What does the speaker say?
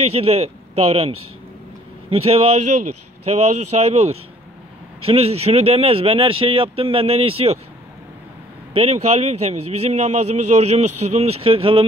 Şekilde davranır. Mütevazi olur. Tevazu sahibi olur. Şunu demez. Ben her şeyi yaptım, benden iyisi yok. Benim kalbim temiz. Bizim namazımız, orucumuz tutulmuş, kılımız.